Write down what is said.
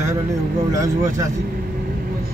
عليه وقالوا العزوه تاعتي.